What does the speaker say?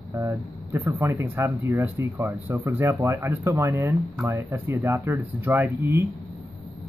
Different funny things happen to your SD card. So for example, I just put mine in, my SD adapter. This is drive E.